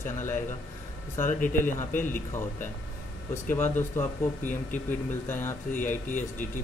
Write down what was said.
Channel आएगा, तो सारा डिटेल यहाँ पे लिखा होता है। उसके बाद दोस्तों आपको PMT PID मिलता है यहाँ पे, EIT SDT।